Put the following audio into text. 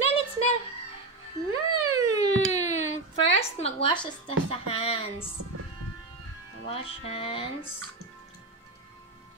Smell it, smell. First, magwash sa hands. Wash hands.